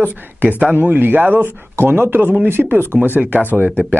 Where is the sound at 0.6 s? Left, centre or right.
Right.